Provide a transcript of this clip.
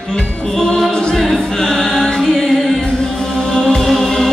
Το φως δεν φτάνει εδώ.